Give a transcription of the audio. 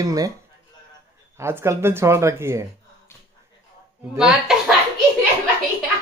में आजकल तो छोड़ रखी है। बात। भैया।